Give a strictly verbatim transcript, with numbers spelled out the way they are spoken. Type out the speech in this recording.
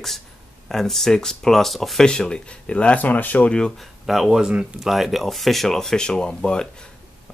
And six Plus officially. The last one I showed you, that wasn't like the official official one, but